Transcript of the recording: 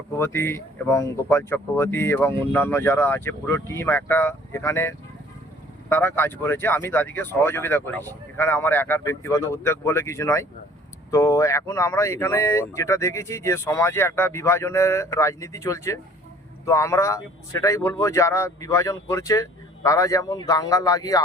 চক্রবর্তী এবং গোপাল চক্রবর্তী এবং অন্যান্য যারা আছে, পুরো টিম একটা এখানে তারা কাজ করেছে, আমি তাদেরকে সহযোগিতা করেছি। এখানে আমার একার ব্যক্তিগত উদ্যোগ বলে কিছু নয়। তো এখন আমরা এখানে যেটা দেখেছি যে সমাজে একটা বিভাজনের রাজনীতি চলছে। তো আমরা সেটাই বলবো, যারা বিভাজন করছে তারা যেমন দাঙ্গা লাগিয়ে।